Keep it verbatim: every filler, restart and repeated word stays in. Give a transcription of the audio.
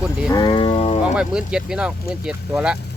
คุณดี มองไว้หมื่นเจ็ดพี่น้องหมื่นเจ็ดตัวละ